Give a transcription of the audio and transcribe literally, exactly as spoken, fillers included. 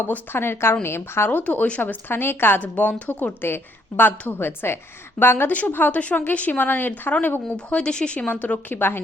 অবস্থানের কারণে ভারত ওইসব স্থানে কাজ বন্ধ করতে বাধ্য হয়েছে। বাংলাদেশ ও ভারতের সঙ্গে সীমানা নির্ধারণ এবং উভয় দেশের সীমান্তরক্ষী বাহিনী।